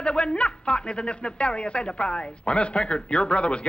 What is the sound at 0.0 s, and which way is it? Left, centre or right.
A man's voice, left.